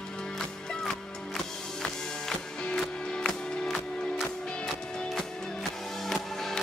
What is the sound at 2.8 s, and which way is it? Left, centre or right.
Music, centre.